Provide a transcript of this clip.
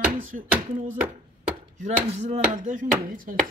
Shu kuni o'zi yuragim jizillamadida shunga hech qancha.